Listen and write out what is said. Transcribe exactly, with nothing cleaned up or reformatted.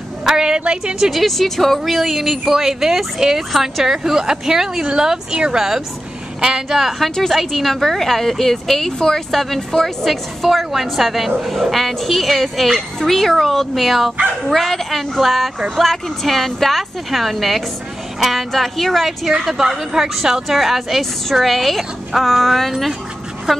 All right, I'd like to introduce you to a really unique boy. This is Hunter, who apparently loves ear rubs. And uh, Hunter's I D number uh, is A four seven four six four one seven, and he is a three-year-old male red and black or black and tan Basset Hound mix. And uh, he arrived here at the Baldwin Park shelter as a stray on from